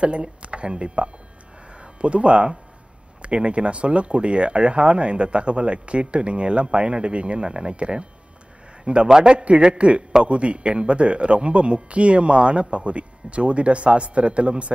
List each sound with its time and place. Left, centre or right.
0.0 s speech: right
1.7 s a sound: right
3.2 s speech: right
9.0 s a man's voice: centre